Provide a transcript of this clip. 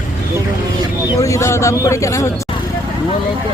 মুরগি দরদাম করে কেনা হচ্ছে।